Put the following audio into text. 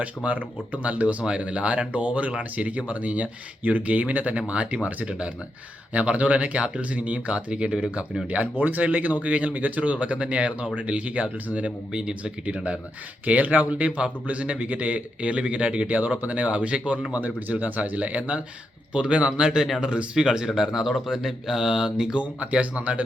കുമാറിനും ഒട്ടും നല്ല ദിവസമായിരുന്നില്ല. ആ രണ്ട് ഓവറുകളാണ് ശരിക്കും പറഞ്ഞു കഴിഞ്ഞാൽ ഈ ഒരു ഗെയിമിനെ തന്നെ മാറ്റി മറിച്ചിട്ടുണ്ടായിരുന്നത്. ഞാൻ പറഞ്ഞ പോലെ തന്നെ ക്യാപിറ്റൽസിന് ഇനിയും കാത്തിരിക്കേണ്ടി വരും കപ്പിന് വേണ്ടി. ആൻഡ് ബോളിംഗ് സൈഡിലേക്ക് നോക്കി കഴിഞ്ഞാൽ മികച്ചൊരു തുടക്കം തന്നെയായിരുന്നു അവിടെ ഡൽഹി ക്യാപിറ്റൽസിന് തന്നെ Mumbai ഇന്ത്യൻസിന് കിട്ടിയിട്ടുണ്ടായിരുന്നത്. KL രാഹുലിന്റെയും Faf ഡുപ്ലസിന്റെയും wicket early വിക്കറ്റായിട്ട് കിട്ടി. അതോടൊപ്പം തന്നെ അഭിഷേക് പോറലിനും വന്നിട്ട് പിടിച്ചെടുക്കാൻ സാധിച്ചില്ല. എന്നാൽ പൊതുവെ നന്നായിട്ട് തന്നെയാണ് റിസ്വി കളിച്ചിട്ടുണ്ടായിരുന്നത്. അതോടൊപ്പം തന്നെ നിഗവും അത്യാവശ്യം നന്നായിട്ട്.